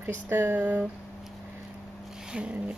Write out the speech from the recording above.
Crystal. And